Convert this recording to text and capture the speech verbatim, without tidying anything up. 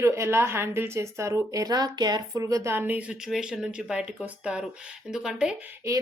ఎలా హ్యాండిల్ చేస్తారు, ఎలా కేర్ఫుల్గా దాన్ని సిచ్యువేషన్ నుంచి బయటకు వస్తారు. ఎందుకంటే ఏ.